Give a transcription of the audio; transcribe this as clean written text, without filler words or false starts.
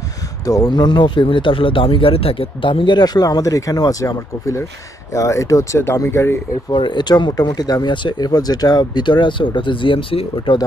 তো অন্য অন্য ফ্যামিলিতে আসলে দামি গাড়ি থাকে, দামি গাড়ি আসলে আমাদের এখানেও আছে আমার কফিলের। এটা হচ্ছে দামি গাড়ি। এরপর এটাও মোটামুটি দামি আছে। এরপর যেটা ভিতরে আছে ওটা হচ্ছে জিএমসি, ওটাও।